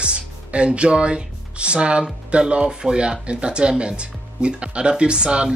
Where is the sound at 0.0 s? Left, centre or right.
Right.